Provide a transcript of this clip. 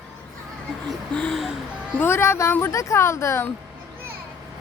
Buğra, ben burada kaldım.